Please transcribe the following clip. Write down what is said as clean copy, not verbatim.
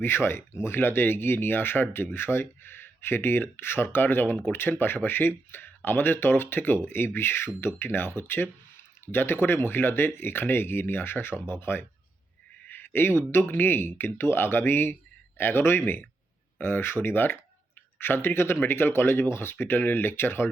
বিষয়, মহিলাদের এগিয়ে নিয়ে আসার যে বিষয়, সেটির সরকার যেমন করছেন, পাশাপাশি আমাদের তরফ থেকেও এই বিশেষ উদ্যোগটি নেওয়া হচ্ছে, যাতে করে মহিলাদের এখানে এগিয়ে নিয়ে আসা সম্ভব হয়। এই উদ্যোগ নিয়েই কিন্তু আগামী 11ই মে শনিবার শান্তিনিকেতন মেডিকেল কলেজ এবং হসপিটালের লেকচার হল।